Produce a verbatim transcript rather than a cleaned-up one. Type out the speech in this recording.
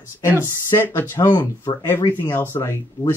And Yeah. set a tone for everything else that I listen.